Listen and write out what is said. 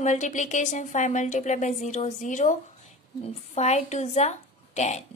Multiplication 5 multiply by 0 0, 5 2 za 10.